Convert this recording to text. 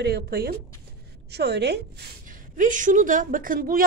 Yapayım. Şöyle. Ve şunu da bakın bu.